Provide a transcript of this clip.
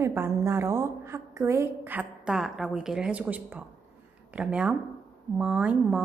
만나러 학교에 갔다 라고 얘기를 해주고 싶어. 그러면 my mom.